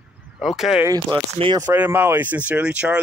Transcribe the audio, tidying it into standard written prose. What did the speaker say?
Okay, well, that's me, your friend in Maui. Sincerely, Charlie.